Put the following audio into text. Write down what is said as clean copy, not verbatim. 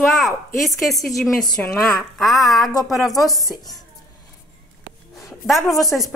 Pessoal, esqueci de mencionar a água para vocês. Dá para vocês